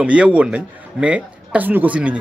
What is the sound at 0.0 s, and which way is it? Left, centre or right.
Speech, right.